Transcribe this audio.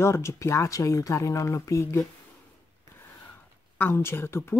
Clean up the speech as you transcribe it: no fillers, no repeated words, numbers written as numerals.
George piace aiutare nonno Pig. A un certo punto.